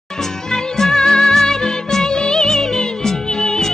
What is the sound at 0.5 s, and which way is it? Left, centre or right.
Music, centre.